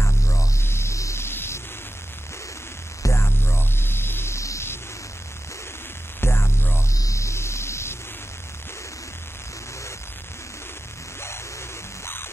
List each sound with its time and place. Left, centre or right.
0.0 s music: left
0.7 s music: left
1.2 s music: left
3.0 s music: left
4.4 s music: left
6.2 s music: left
6.9 s music: left
11.1 s music: left